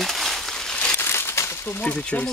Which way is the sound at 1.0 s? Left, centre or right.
Left.